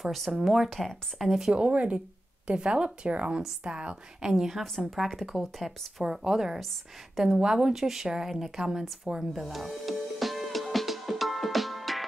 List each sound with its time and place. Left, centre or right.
0.0 s speech: centre
1.5 s a woman's voice: right
4.9 s speech: centre
6.0 s a woman's voice: centre
9.0 s music: centre